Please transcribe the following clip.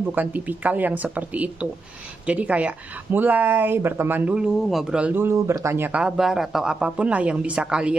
Bukan tipikal yang seperti itu. Jadi kayak mulai berteman dulu, ngobrol dulu, bertanya kabar atau apapun lah yang bisa kalian.